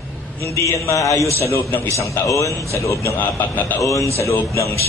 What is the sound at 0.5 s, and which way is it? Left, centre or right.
A man's voice, left.